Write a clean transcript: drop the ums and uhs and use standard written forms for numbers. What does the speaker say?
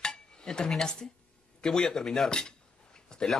¿Ya terminaste? ¿Qué voy a terminar? Hasta el